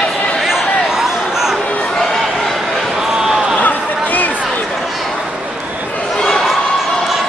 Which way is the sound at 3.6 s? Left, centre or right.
Left.